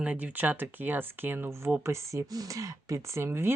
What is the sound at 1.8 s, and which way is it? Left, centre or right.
Speech, right.